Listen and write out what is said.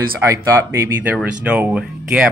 I thought maybe there was no gap.